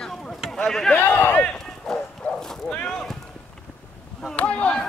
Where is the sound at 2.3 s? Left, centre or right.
Centre.